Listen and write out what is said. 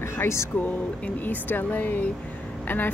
High school in East LA, and I